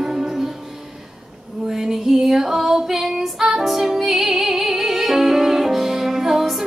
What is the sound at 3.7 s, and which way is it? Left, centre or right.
Music, centre.